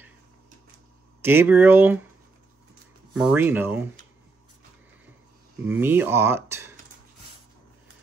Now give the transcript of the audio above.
Gabriel Moreno, Miot.